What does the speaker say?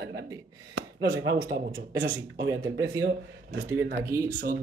Grande. No sé, me ha gustado mucho. Eso sí, obviamente el precio, lo estoy viendo aquí, son